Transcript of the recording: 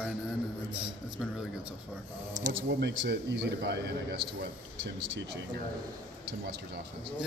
In, and it's been really good so far. What makes it easy to buy in, I guess, to what Tim's teaching or Tim Lester's offense?